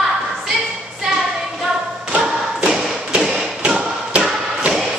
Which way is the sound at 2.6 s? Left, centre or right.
Centre.